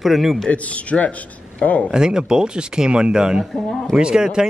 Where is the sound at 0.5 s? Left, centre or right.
Left.